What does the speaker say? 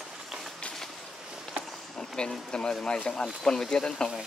អត់មានសម័យសម័យចង់បានប្រពន្ធមួយទៀតហ្នឹង។